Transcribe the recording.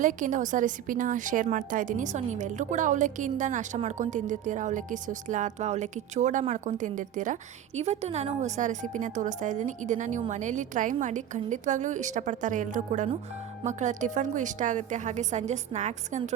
ಅವಲಕ್ಕಿಯಿಂದ ಹೊಸ ರೆಸಿಪಿನ ಶೇರ್ ಮಾಡ್ತಾ ಇದ್ದೀನಿ. ಸೊ ನೀವೆಲ್ಲರೂ ಕೂಡ ಅವಲಕ್ಕಿಯಿಂದ ನಾಷ್ಟ ಮಾಡ್ಕೊಂಡು ತಿಂದಿರ್ತೀರ, ಅವಲಕ್ಕಿ ಸುಸ್ಲ ಅಥವಾ ಅವಲಕ್ಕಿ ಚೋಡ ಮಾಡ್ಕೊಂಡು ತಿಂದಿರ್ತೀರ. ಇವತ್ತು ನಾನು ಹೊಸ ರೆಸಿಪಿನ ತೋರಿಸ್ತಾ ಇದ್ದೀನಿ. ಇದನ್ನು ನೀವು ಮನೆಯಲ್ಲಿ ಟ್ರೈ ಮಾಡಿ, ಖಂಡಿತವಾಗ್ಲೂ ಇಷ್ಟಪಡ್ತಾರೆ ಎಲ್ಲರೂ ಕೂಡ. ಮಕ್ಕಳ ಟಿಫನ್ಗೂ ಇಷ್ಟ ಆಗುತ್ತೆ, ಹಾಗೆ ಸಂಜೆ ಸ್ನ್ಯಾಕ್ಸ್ಗಂತೂ.